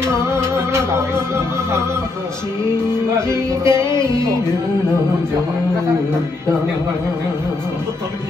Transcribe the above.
信じているのずっと。